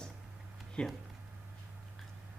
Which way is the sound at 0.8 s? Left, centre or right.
Left.